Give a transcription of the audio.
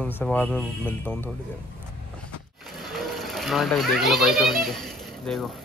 तुमसे बाद में मिलता हूँ थोड़ी देर। नाटक देख लो भाई तुम इनके, देखो।